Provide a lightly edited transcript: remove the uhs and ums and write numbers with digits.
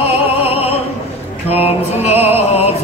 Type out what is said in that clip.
Comes love's.